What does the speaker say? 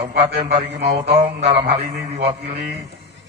Kabupaten Parigi Moutong dalam hal ini diwakili